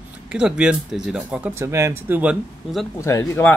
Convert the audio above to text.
Kỹ thuật viên từ di động cao cấp.vn sẽ tư vấn hướng dẫn cụ thể với các bạn.